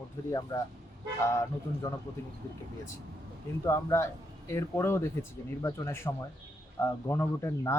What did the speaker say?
মধ্য দিয়ে আমরা নতুন জনপ্রতিনিধিদেরকে পেয়েছি। কিন্তু আমরা এরপরেও দেখেছি যে নির্বাচনের সময় গণভোটের না।